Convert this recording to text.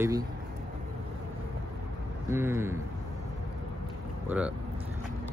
Baby. What up?